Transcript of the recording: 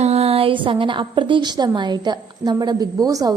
Guys, അങ്ങനെ അപ്രതീക്ഷിതമായിട്ട് നമ്മുടെ ബിഗ് ബോസ്.